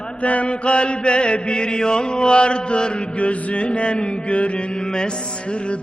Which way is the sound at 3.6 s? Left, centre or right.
Left.